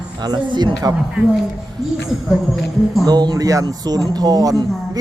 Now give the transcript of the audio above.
อาละสิ้นครับ ด้วย 20 โรงเรียนด้วยกัน โรงเรียนสุนทร